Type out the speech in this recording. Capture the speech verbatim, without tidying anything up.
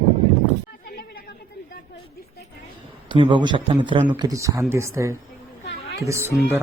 तुम्ही बघू शकता मित्रांनो, किती छान दिसतंय, किती सुंदर.